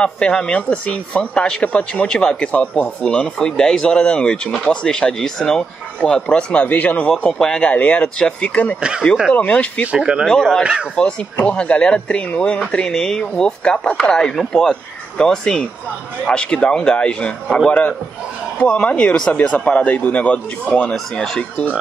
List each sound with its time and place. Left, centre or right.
0.0 s speech: centre
7.7 s speech: left
9.9 s speech: centre
10.2 s speech: centre
20.9 s speech: centre
21.4 s speech: left